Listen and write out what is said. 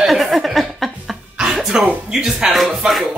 I don't. You just had on the fucking